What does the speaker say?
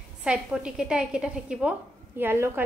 Side পটিকেইটা একেটা থাকিব, yellow'.